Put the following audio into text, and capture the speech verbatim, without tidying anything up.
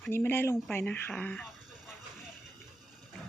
วันนี้ไม่ได้ลงไปนะคะ